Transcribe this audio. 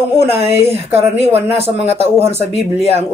Unay, karaniwan na sa mga tauhan sa Biblia ang